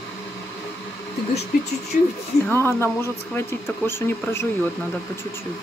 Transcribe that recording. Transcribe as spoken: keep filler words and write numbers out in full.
Ты говоришь, по чуть-чуть. А, она может схватить такое, что не прожует. Надо по чуть-чуть.